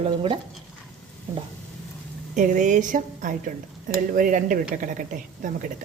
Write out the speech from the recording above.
ഉള്ളതും കൂടെ ഉണ്ടോ, ഏകദേശം ആയിട്ടുണ്ട്. അതിൽ ഒരു 2 മിനിറ്റ് കിടക്കട്ടെ, നമുക്കെടുക്കാം.